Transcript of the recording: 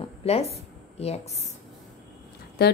Plus x.